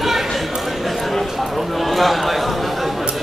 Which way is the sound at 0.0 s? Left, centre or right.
Centre.